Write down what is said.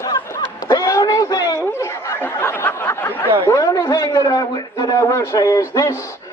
The only thing that I will say is this.